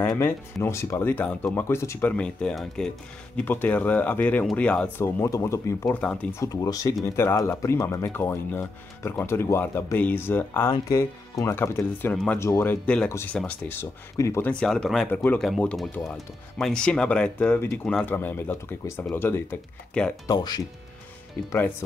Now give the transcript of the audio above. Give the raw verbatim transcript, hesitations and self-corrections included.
Meme, non si parla di tanto, ma questo ci permette anche di poter avere un rialzo molto molto più importante in futuro, se diventerà la prima meme coin per quanto riguarda Base, anche con una capitalizzazione maggiore dell'ecosistema stesso. Quindi il potenziale per me è per quello che è molto molto alto. Ma insieme a Brett vi dico un'altra meme, dato che questa ve l'ho già detta, che è Toshi. Il prezzo